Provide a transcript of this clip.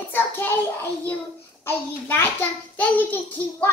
It's okay if you like them, then you can keep watching.